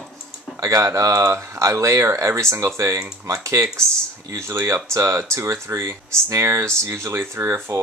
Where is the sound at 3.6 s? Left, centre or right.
Right.